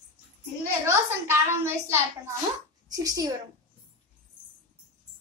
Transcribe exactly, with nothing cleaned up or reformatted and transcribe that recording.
இதுவே rose and காலம் வைஸில் ஆட் பண்ணாலும் சிக்ஸ்டி வரும்.